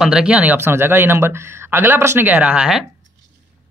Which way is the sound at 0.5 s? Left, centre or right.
Right.